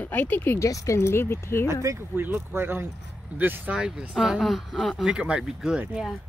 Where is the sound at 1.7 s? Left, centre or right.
Right.